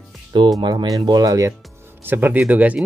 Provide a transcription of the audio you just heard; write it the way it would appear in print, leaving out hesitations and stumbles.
Tuh malah mainin bola, lihat. Seperti itu guys. Ini